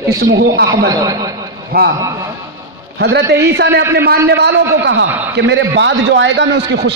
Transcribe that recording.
इस्मुहु अहमद। हाँ, हजरत ईसा ने अपने मानने वालों को कहा कि मेरे बाद जो आएगा मैं उसकी खुश।